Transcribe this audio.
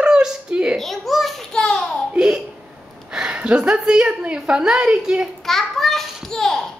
Игрушки. Игрушки. И разноцветные фонарики. Капушки.